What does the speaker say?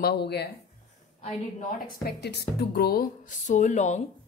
हो गया है। I did not expect it to grow so long.